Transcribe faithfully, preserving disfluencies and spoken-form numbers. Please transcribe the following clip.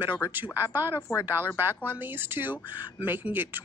Over to Ibotta for a dollar back on these two, making it